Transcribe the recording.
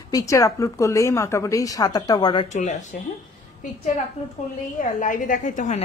Picture upload করলেই মোটামুটি 7-8টা order চলে আসে। হ্যাঁ, পিকচার আপলোড করলেই লাইভে দেখাইতে হয় না।